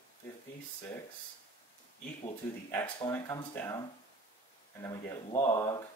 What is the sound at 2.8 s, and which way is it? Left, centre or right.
Speech, centre.